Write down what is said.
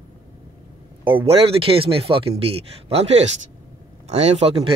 Or whatever the case may fucking be. But I'm pissed. I am fucking pissed.